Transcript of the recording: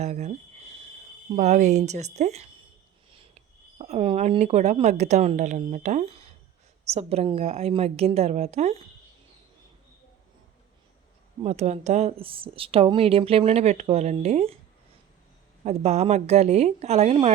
బాగా బాగా వేయించేస్తే అన్నీ కూడా మగ్గుతూ ఉండాలన్నమాట. శుభ్రంగా అవి మగ్గిన తర్వాత మొత్తం అంతా స్టవ్ మీడియం ఫ్లేమ్లోనే పెట్టుకోవాలండి. అది బాగా మగ్గాలి. అలాగే.